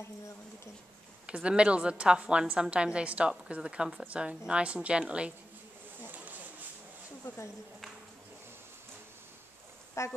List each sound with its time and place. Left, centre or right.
1.2 s a woman's voice: right
5.9 s a sound: right
10.0 s speech: left